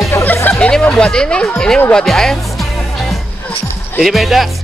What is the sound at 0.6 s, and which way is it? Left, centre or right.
Speech, centre.